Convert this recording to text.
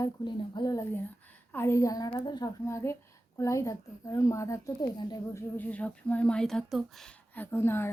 আর খুলি না, ভালো লাগে না। আর এই জানলাটা তো সবসময় আগে খোলাই থাকতো, কারণ মা থাকতো তো এখানটায় বসে বসে সবসময় মাই থাকতো। এখন আর।